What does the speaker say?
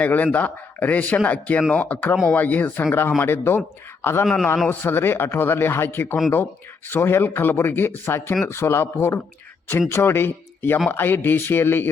ಗಳಿಂದ ರೇಷನ್ ಅಕ್ಕಿಯನ್ನು ಅಕ್ರಮವಾಗಿ ಸಂಗ್ರಹ ಮಾಡಿದ್ದು, ಅದನ್ನು ನಾನು ಸದರಿ ಆಟೋದಲ್ಲಿ ಹಾಕಿಕೊಂಡು ಸೋಹೆಲ್ ಕಲಬುರಗಿ, ಸಾಕಿನ್ ಸೋಲಾಪುರ್, ಚಿಂಚೋಡಿ MIDCಯಲ್ಲಿ.